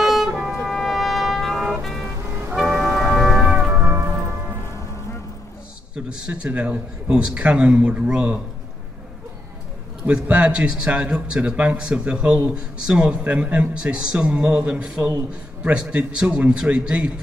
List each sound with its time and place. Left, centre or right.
0.0 s music: centre
0.7 s trumpet: centre
1.8 s vehicle: centre
2.8 s music: centre
3.4 s music: right
3.8 s music: right
6.1 s a man's voice: centre
10.0 s a man's voice: centre